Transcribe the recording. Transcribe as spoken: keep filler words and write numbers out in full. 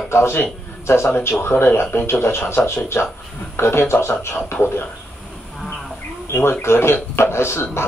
很高兴，在上面酒喝了两杯，就在船上睡觉。隔天早上船破掉了，因为隔天本来是南。